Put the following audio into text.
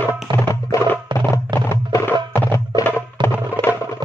(no speech)